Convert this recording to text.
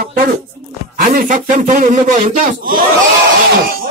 सक्छौँ, हामी सक्षम छौँ भन्नुभयो, होइन त?